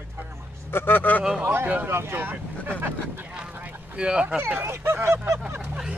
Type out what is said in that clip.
Tire marks. Oh my God. I'm joking. Yeah, right. Yeah. Okay.